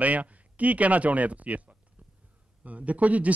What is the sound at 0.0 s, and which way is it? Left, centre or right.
Speech, right.